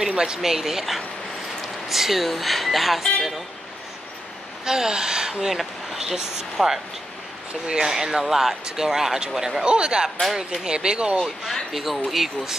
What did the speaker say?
Pretty much made it to the hospital. We're in a, just parked. So we are in the lot, garage or whatever. Oh, we got birds in here. Big old eagles.